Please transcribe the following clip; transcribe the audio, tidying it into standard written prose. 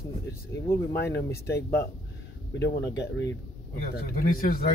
It will be minor mistake, but we don't want to get rid of that. So when it says right.